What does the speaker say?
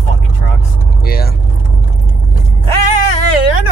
Fucking trucks. Yeah. Hey, I know.